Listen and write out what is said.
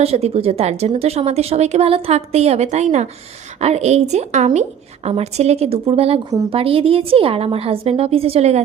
সরস্বতী পুজো, তার জন্য তো সমাজের সবাইকে ভালো থাকতেই হবে, তাই না? আর এই যে আমি আমার ছেলেকে দুপুরবেলা ঘুম পাড়িয়ে দিয়েছি, আর আমার হাজব্যান্ড অফিসে চলে গেছে।